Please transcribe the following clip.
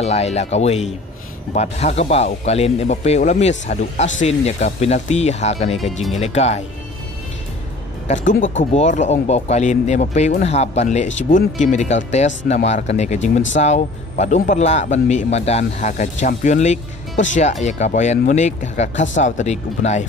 Lai la kawei bat hakaba ukalin Mbappe ulamis hadu asin ya ka penalti hakane ka jingelekai. Katkum ka khubor lo ong ba ukalin Mbappe un ha ban le shibun ki medical test namar kane ka jing mensau padum perla ban mi madan ha ka Champion League Persia ya ka Bayern Munich ha ka khasau tarik ubnai.